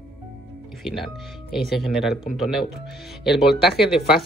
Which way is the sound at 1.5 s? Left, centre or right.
Centre.